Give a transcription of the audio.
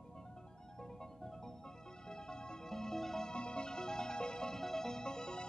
(no speech)